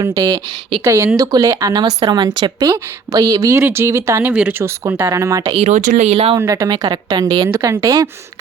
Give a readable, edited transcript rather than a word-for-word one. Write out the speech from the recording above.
ఉంటే ఇక ఎందుకులే అనవసరం అని చెప్పి వీరి జీవితాన్ని వీరు చూసుకుంటారనమాట. ఈ రోజుల్లో ఇలా ఉండటమే కరెక్ట్ అండి. ఎందుకంటే.